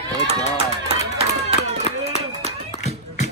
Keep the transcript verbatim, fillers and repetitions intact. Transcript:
Good job.